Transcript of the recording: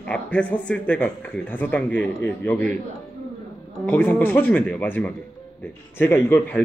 앞에 섰을 때가 그 5단계의 여기 거기서 한번 서주면 돼요, 마지막에. 네. 제가 이걸